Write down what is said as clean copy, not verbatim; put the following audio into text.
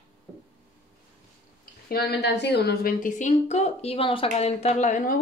Finalmente han sido unos 25 y vamos a calentarla de nuevo.